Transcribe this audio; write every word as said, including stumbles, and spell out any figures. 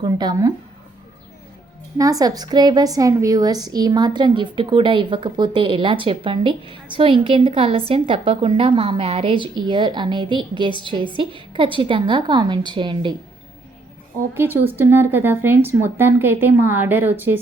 అనుకుంటాము. నా subscribers and viewers ఈ మాత్రం గిఫ్ట్ కూడా ఇవ్వకపోతే ఎలా చెప్పండి? సో ఇంకెందుకు ఆలస్యం, తప్పకుండా మా మ్యారేజ్ ఇయర్ అనేది గెస్ చేసి ఖచ్చితంగా కామెంట్ చేయండి. ఓకే, చూస్తున్నారు కదా ఫ్రెండ్స్, మొత్తానికైతే మా ఆర్డర్ వచ్చేసి.